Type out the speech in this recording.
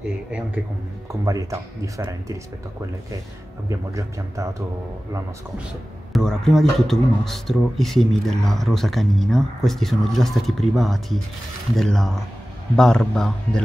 E anche con varietà differenti rispetto a quelle che abbiamo già piantato l'anno scorso. Allora, prima di tutto vi mostro i semi della rosa canina. Questi sono già stati privati della barba.